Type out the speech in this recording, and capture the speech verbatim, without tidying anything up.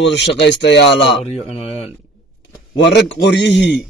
Shaqaystayaala. Qoryo cunayaan. Waa rag qoryihii.